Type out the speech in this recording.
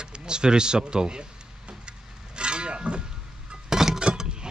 It's very subtle.